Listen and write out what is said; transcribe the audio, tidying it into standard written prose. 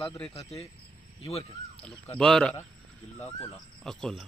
रेखा ते हिवरखेड, तालुका जिल्हा अकोला. अकोला.